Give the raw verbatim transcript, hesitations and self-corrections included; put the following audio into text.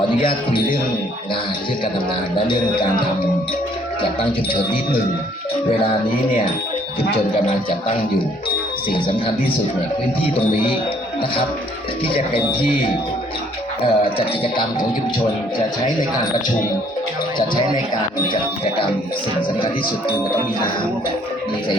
อนุญาตคุยเรื่องงานเรื่องการทำงานและเรื่องการทำ จัดตั้งชุมชนนิดหนึ่งเวลานี้เนี่ยชุมชนกำลังจัดตั้งอยู่ สิ่งสำคัญที่สุดเนี่ยพื้นที่ตรงนี้นะครับ ที่จะเป็นที่ เอ่อจัดกิจกรรมของชุมชนจะใช้ในการประชุม จะใช้ในการจัดกิจกรรม สิ่งสำคัญที่สุดคือมันต้องมีน้ำมีไฟ